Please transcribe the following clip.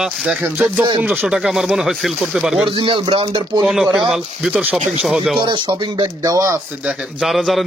দেখেন, 1400-1500 টাকা আমার মনে হয় সেল করতে পারবেন। অরিজিনাল ব্র্যান্ডের পলি করা, কনকের মাল, ভিতর শপিং সহ দেওয়া, ভিতরে শপিং ব্যাগ দেওয়া আছে দেখেন। যারা যারা।